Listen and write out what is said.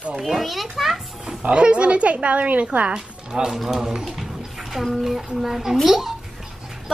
Ballerina class? Who's going to take ballerina class? I don't know. Me?